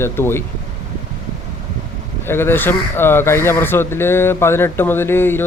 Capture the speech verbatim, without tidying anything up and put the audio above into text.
ചത്തുപോയി. ഏകദേശം കഴിഞ്ഞ പ്രസവത്തിൽ പതിനെട്ട് മുതൽ ഇരുപത്.